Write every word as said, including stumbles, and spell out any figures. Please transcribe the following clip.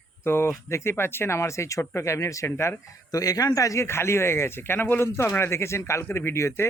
তো দেখতেই পাচ্ছেন আমার সেই ছোট্ট ক্যাবিনেট সেন্টার। তো এখানটা আজকে খালি হয়ে গেছে, কেন বলুন তো? আপনারা দেখেছেন কালকের ভিডিওতে।